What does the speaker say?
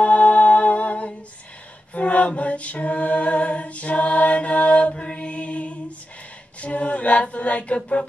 From a church on a breeze, to laugh like a brook.